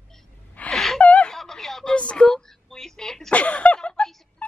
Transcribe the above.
Yabang-yabang. Diyos ko. Buisit.